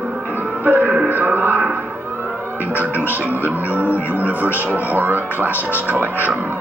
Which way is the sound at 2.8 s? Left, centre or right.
Right.